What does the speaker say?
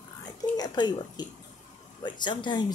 I think I pretty lucky. But sometimes.